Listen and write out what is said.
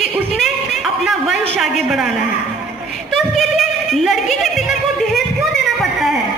उसने अपना वंश आगे बढ़ाना है, तो उसके लिए लड़की के पिता को दहेज क्यों देना पड़ता है?